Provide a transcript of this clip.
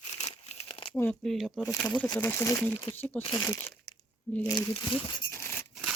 Ой, як лілія проросла. Боже, треба сьогодні їх усі посадити. Лілія гібрид.